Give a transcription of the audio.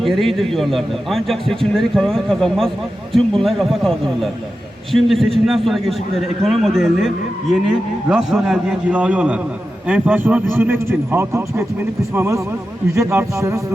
Gereğidir diyorlardı. Ancak seçimleri kazanır kazanmaz tüm bunları rafa kaldırırlar. Şimdi seçimden sonra geçtikleri ekonomi modelini yeni, rasyonel diye cilalıyorlar. Enflasyonu düşürmek için halkın tüketimini kısmamız, ücret artışlarını